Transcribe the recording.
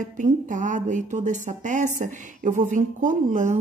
Pintado aí toda essa peça, eu vou vir colando.